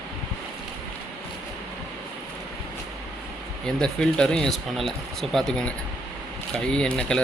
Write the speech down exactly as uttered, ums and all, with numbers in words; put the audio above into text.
எந்த ஃபில்டரும் யூஸ் பண்ணலை. ஸோ பார்த்துக்கோங்க, கை என்ன கலர்.